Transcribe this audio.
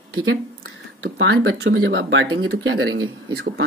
ठीक है, तो 5 बच्चों में जब आप बांटेंगे तो क्या करेंगे, इसको।